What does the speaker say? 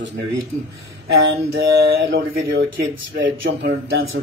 Rosemary Eaton, and a lovely video of kids jumping and dancing.